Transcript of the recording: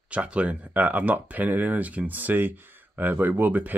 Chaplain. I've not painted him, as you can see, but it will be